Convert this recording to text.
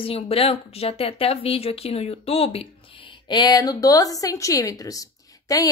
Branco, que já tem até vídeo aqui no YouTube, é no 12 centímetros. Tem